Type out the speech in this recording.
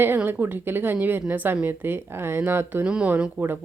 ഞങ്ങൾ കുടിക്കൽ കഴിഞ്ഞ് വരുന്ന സമയത്ത് നാത്തൂനും മോനും കൂടെ.